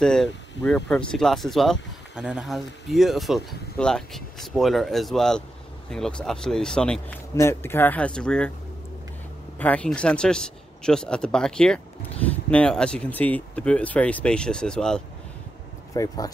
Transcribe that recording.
The rear privacy glass as well, and then it has a beautiful black spoiler as well. I think it looks absolutely stunning. Now the car has the rear parking sensors just at the back here. Now as you can see, the boot is very spacious as well, very practical.